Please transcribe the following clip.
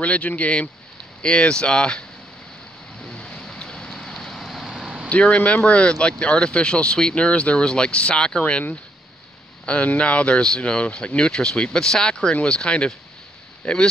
Religion game is, do you remember like the artificial sweeteners? There was like saccharin, and now there's, you know, like NutraSweet. But saccharin was kind of, it was